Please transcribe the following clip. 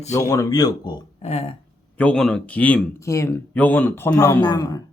요거는 미역국, 예. 요거는 김, 김. 요거는 톳나물. 톳나물.